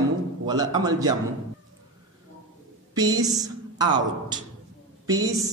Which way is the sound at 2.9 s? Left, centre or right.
Centre.